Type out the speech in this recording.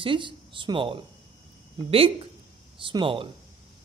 Is small, big, small.